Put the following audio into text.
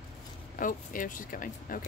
Oh, yeah, she's coming. Okay.